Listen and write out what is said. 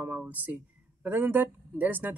I will say. Other than that, there is nothing.